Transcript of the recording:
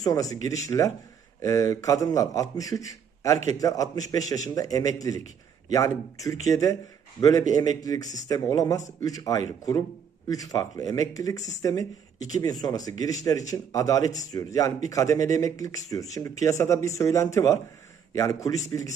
Sonrası girişliler kadınlar 63, erkekler 65 yaşında emeklilik. Yani Türkiye'de böyle bir emeklilik sistemi olamaz. 3 ayrı kurum, 3 farklı emeklilik sistemi. 2000 sonrası girişler için adalet istiyoruz. Yani bir kademeli emeklilik istiyoruz. Şimdi piyasada bir söylenti var. Yani kulis bilgisi.